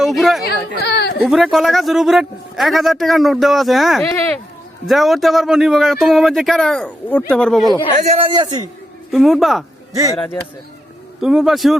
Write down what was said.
উপরে উপরে কলা গাছের উপরে 1000 টাকার নোট দেওয়া আছে। হ্যাঁ, যা উঠতে পারবো নিবো। তোমার মধ্যে কারা উঠতে পারবো বলো? তুমি উঠবা? জি। রাজি আছে। তুমি উঠবা শিওর?